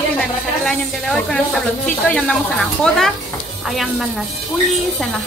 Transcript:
Finalizar el año el día de hoy con este vlogcito. Ya andamos en la joda. Ahí andan las cuñis en la